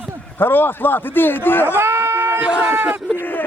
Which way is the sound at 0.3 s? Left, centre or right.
Left.